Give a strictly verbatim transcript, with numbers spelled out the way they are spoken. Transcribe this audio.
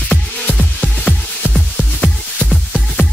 (no speech)